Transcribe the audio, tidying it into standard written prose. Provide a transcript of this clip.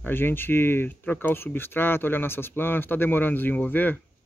A gente trocar o substrato, olhar nossas plantas, está demorando a desenvolver?